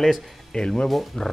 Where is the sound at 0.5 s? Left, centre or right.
Left.